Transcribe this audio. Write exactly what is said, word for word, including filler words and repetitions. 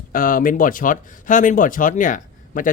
เอ่อเมนบอร์ดช็อตถ้าเมนบอร์ดช็อตเนี่ย